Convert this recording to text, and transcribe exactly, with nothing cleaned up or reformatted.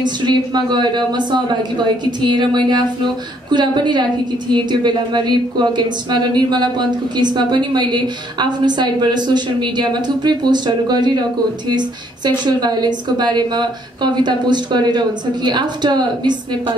रेपमा गएर म सहभागी भएकी थिएँ र मैले आफ्नो कुरा पनि राखेकी थिएँ त्यो बेलामा रेपको अगेन्स्टमा। र निर्मला पन्तको केसमा पनि मैले आफ्नो साइडबाट सोसियल मिडियामा थुप्रै पोस्टहरू गरिरहेको हुन्थेँ सेक्सुअल भाइलेन्सको बारेमा, कविता पोस्ट गरेर हुन्छ कि आफ्टर मिस नेपाल।